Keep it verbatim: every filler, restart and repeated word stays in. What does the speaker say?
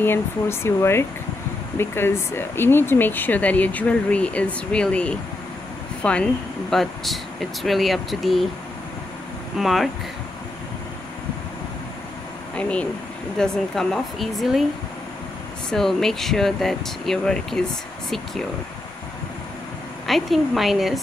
Reinforce your work, because you need to make sure that your jewelry is really fun, but it's really up to the mark. I mean, it doesn't come off easily, so make sure that your work is secure. I think mine is.